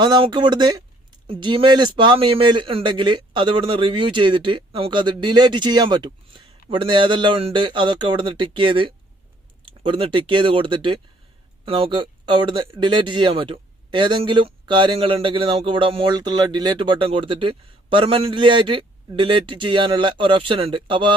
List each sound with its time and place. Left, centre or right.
0.0 s speech: centre